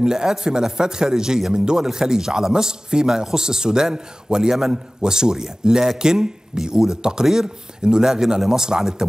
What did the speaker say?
إملاءات في ملفات خارجية من دول الخليج على مصر فيما يخص السودان واليمن وسوريا. لكن بيقول التقرير أنه لا غنى لمصر عن التمويل.